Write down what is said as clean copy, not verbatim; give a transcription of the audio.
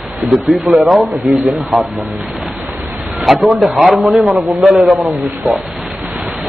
With the people around he is in harmony. అటువంటి harmony మనకు ఉందా లేదా మనం చూసుకోవాలి.